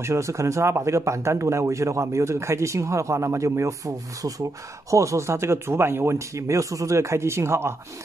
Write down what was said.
修的是可能是他把这个板单独来维修的话，没有这个开机信号的话，那么就没有负输出，或者说是他这个主板有问题，没有输出这个开机信号啊。